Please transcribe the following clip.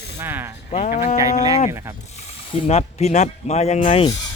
มาให้กำลังใจมาแรกนี่แหละครับ พี่นัทพี่นัทมายังไง